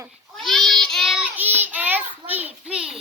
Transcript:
FLESE, fleece.